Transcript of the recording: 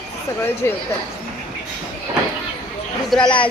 सगळं जेवतात. रुद्राला.